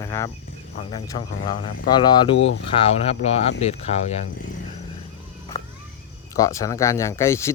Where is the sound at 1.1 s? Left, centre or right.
Left.